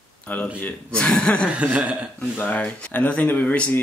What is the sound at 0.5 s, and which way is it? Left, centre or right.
Speech, centre.